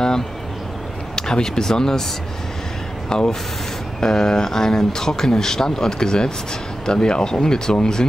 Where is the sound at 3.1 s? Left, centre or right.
Left.